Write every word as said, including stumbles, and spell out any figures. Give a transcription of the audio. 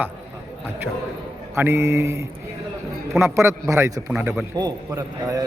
अच्छा, आणि पुन्हा परत भरायचं पुन्हा डबल? हो, परत.